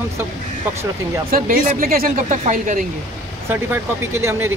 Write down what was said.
हम सब पक्ष रखेंगे। Sir, bail application कब तक फाइल करेंगे? सर्टिफाइड कॉपी के लिए हमने।